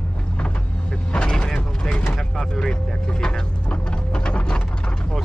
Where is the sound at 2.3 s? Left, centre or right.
Centre.